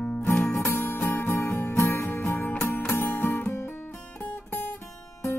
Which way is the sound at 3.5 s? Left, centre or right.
Left.